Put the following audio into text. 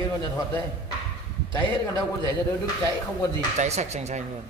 Con nhà thuật đây. Cháy hết còn đâu con rể cho đứa Đức cháy không còn gì. Cháy sạch xanh xanh luôn.